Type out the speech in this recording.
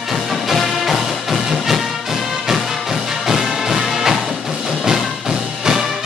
(no speech)